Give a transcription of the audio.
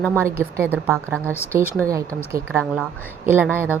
என்ன மாதிரி கிஃப்ட் எதிர்பார்க்குறாங்க, ஸ்டேஷ்னரி ஐட்டம்ஸ் கேட்குறாங்களா, இல்லைனா ஏதாவது.